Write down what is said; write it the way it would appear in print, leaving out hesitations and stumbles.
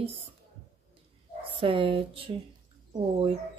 7, 8.